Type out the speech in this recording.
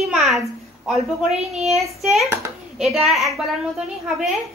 মাছ অল্প করেই নিয়ে এসছে, এটা একবেলার মতনই হবে।